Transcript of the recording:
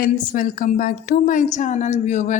Friends, welcome back to my channel viewer.